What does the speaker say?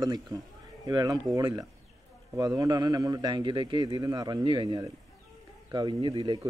നിൽക്കണം, ഈ വെള്ളം പോണില്ല. അപ്പോൾ അതുകൊണ്ടാണ് നമ്മൾ ടാങ്കിലേക്ക് ഇതിൽ നിറഞ്ഞു കഴിഞ്ഞാൽ കവിഞ്ഞ് ഇതിലേക്ക്.